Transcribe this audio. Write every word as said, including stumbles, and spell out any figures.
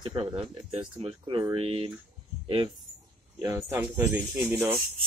The problem if there's too much chlorine, if your tank is not being cleaned enough.